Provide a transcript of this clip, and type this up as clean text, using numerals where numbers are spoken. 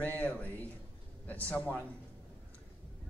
Rarely that someone.